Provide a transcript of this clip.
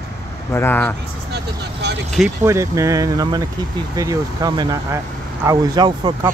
But keep with it, man, and I'm gonna keep these videos coming. I was out for a couple.